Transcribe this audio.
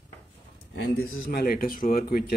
And this is my latest work which